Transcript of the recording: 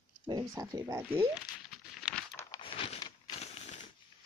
بریم صفحه بعدی.